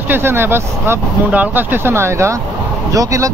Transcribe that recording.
Station है बस, अब मुंडाल का स्टेशन आएगा जो कि।